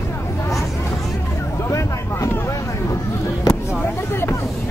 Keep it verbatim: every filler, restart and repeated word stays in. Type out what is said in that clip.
Dov'è Neymar? Dov'è Neymar?